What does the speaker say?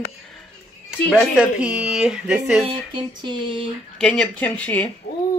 Recipe. This is kimchi. Kanyip kimchi.